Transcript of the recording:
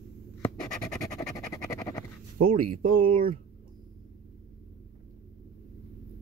44.